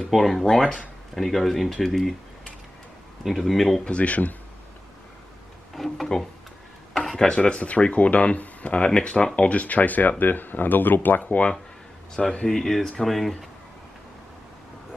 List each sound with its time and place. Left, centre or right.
0.1 s speech: centre
3.3 s speech: centre
3.8 s speech: left
5.8 s speech: centre
7.2 s speech: left
7.6 s speech: left
12.2 s speech: left
12.4 s speech: centre